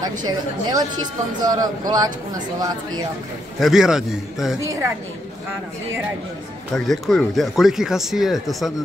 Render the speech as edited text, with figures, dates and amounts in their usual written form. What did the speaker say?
Takže nejlepší sponzor koláčků na Slovácký rok. To je výhradní. To je... Výhradní, ano, výhradní. Tak děkuju. Kolik jich asi je? To se...